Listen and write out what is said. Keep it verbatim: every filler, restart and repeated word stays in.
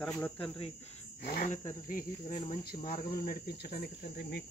తరంలో తండ్రి మమ్మల్ని తండ్రి నేను మంచి మార్గంలో నడిపించడానికి తండ్రి మీకు.